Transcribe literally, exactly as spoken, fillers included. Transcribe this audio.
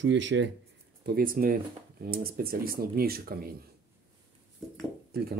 Czuję się, powiedzmy, specjalistą od mniejszych kamieni. Kilka.